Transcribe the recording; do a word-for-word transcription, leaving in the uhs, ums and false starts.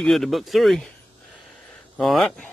Good to book three. All right.